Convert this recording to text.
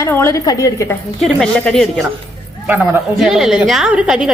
ഞാൻ ഓളൊരു കടി അടിക്കട്ടെ, എനിക്കൊരു മെല്ലെ കടി അടിക്കണം. വേണ്ട വേണ്ട. ഇല്ല, ഞാൻ ഒരു കടി.